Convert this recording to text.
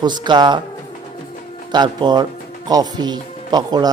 ফুচকা, তারপর কফি, পকোড়া।